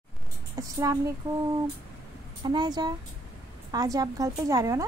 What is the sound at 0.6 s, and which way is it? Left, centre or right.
Speech, centre.